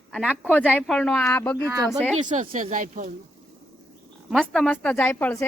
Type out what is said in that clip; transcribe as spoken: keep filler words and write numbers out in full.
અને આખો જાયફળનો આ બગીચો છે. બગીચો છે જાયફળનો. મસ્ત મસ્ત જાયફળ છે.